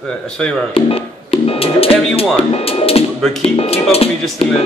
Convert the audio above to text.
I show you around. You do whatever you want, but keep up with me just in the.